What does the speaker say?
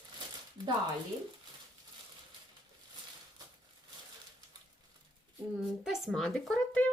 Далі тасьма декоративна.